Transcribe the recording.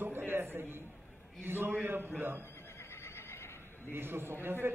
Ont créé à Sailly, ils ont eu un poulain. Les choses sont bien faites.